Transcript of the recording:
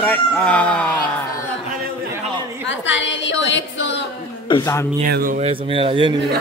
Ah. Hasta le dijo Éxodo. Da miedo eso, mira la Jenny.